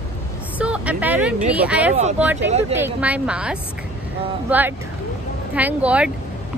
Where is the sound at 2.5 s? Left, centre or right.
Right.